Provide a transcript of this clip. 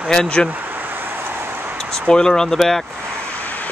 Engine, spoiler on the back.